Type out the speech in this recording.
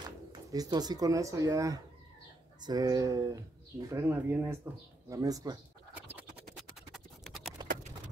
Listo, así con eso ya se impregna bien esto, la mezcla.